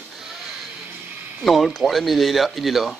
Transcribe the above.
Non, le problème il est là, il est là.